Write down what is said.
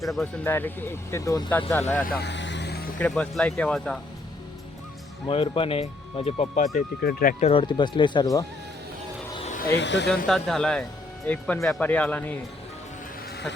इकडे बसून डायरेक्ट 1 ते 2 तास झालाय आता. इकडे बसलाय केव्हाचा. मयूर पण आहे, माझे पप्पा ते तिकडे ट्रॅक्टरवरती बसले सर्व. 1 ते 2 तास झालाय, एक पण व्यापारी आला नाही.